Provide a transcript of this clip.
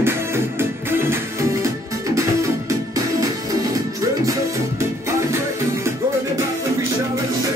Trendsetter, heartbreak, going back with we shall.